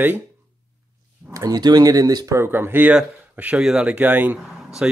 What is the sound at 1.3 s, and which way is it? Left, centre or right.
Speech, right.